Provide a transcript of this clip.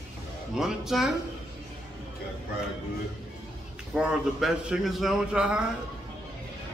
1 to 10? Got fried good. As far as the best chicken sandwich I had?